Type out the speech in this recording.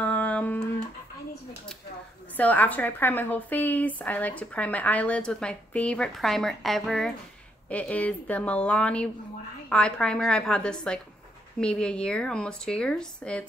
So after I prime my whole face, I like to prime my eyelids with my favorite primer ever. It is the Milani eye primer. I've had this like maybe a year, almost 2 years.